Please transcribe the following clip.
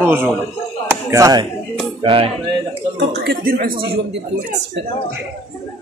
الرجولة. كاين كاين. كتبقى كدير مع الاستجواب ديالك واحد.